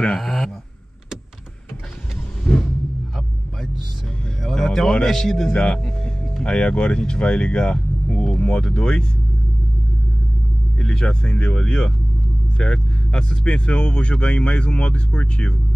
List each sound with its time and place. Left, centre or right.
0.2 s a sound: centre
2.4 s rumble: left
4.4 s a sound: centre
4.6 s speech: centre
5.5 s speech: left
10.8 s speech: left